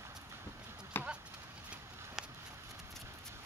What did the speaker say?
You can trot.